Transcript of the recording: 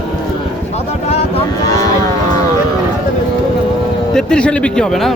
33 হলে বিক্রি হবে না?